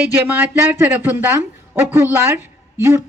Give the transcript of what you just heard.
Cemaatler tarafından okullar, yurtlar.